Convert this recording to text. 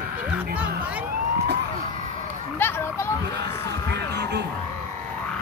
Ndak lah, kalau Ronaldo.